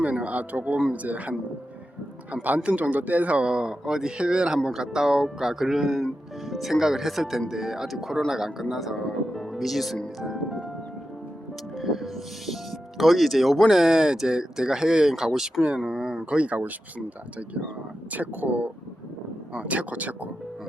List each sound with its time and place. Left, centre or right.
0.0 s speech: right; by 10.0 s centre
10.2 s music: centre
11.8 s music: centre
13.0 s speech: centre
16.4 s speech: right
18.1 s speech: right